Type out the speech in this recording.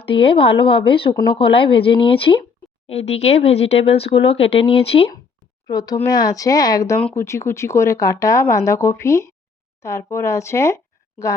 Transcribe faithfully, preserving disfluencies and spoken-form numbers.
দিয়ে ভালোভাবে শুকনো খোলায় ভেজে নিয়েছি। এদিকে ভেজিটেবলসগুলো কেটে নিয়েছি। প্রথমে আছে একদম কুচি কুচি করে কাটা বাঁধাকপি, তারপর আছে।